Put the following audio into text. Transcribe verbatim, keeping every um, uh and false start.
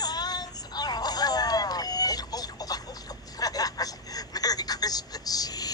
Merry Christmas.